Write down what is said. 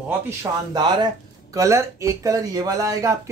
बहुत ही शानदार है कलर। एक कलर ये वाला आएगा आपके।